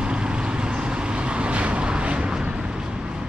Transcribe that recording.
(no speech)